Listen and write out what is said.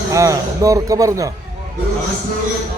ആ, ഒന്ന് ഉറക്കെ പറഞ്ഞോ.